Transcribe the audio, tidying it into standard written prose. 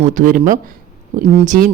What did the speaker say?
മൂത്ത് വരുമ്പം ഇഞ്ചിയും